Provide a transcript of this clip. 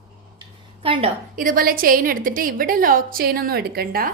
കണ്ടോ, ഇതുപോലെ ചെയിൻ എടുത്തിട്ട് ഇവിടെ ലോക്ക് ചെയിൻ ഒന്നും എടുക്കണ്ട.